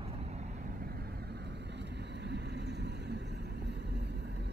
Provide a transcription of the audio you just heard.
(no speech)